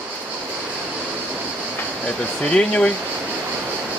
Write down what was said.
Это сиреневый.